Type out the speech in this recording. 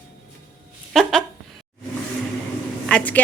আজকে।